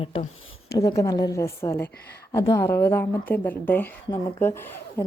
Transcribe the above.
കേട്ടോ. ഇതൊക്കെ നല്ലൊരു രസമല്ലേ? അതും 60-ാമത്തെ ബർത്ത്ഡേ നമുക്ക്.